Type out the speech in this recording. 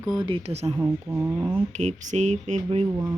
Ko dito sa Hong Kong. Keep safe, everyone.